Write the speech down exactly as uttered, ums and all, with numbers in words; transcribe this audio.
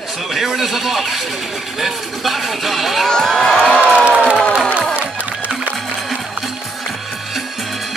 So here it is at last. It's battle time.